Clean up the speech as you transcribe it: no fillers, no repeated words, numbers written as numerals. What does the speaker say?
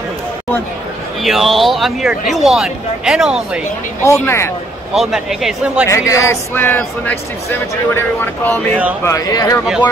Yo, I'm here, the one and only Old Man. Old Man, aka Slim Lex. AKA Slim, Slim X Team Symmetry, whatever you want to call me. Yeah. But yeah, here with my boy.